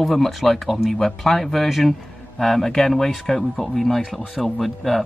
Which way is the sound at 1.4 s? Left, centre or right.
Centre.